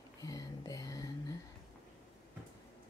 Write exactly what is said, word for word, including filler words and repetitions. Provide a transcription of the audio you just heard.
And then